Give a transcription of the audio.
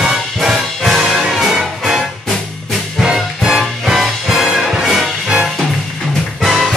(no speech)